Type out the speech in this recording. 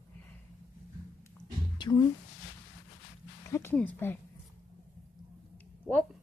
Doing? Clicking his bed. Whoa.